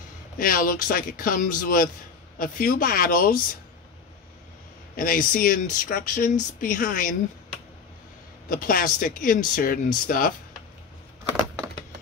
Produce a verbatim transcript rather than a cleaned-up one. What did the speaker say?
Yeah, it looks like it comes with a few bottles, and I see instructions behind the plastic insert and stuff.